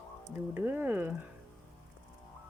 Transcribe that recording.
ดูเด้อ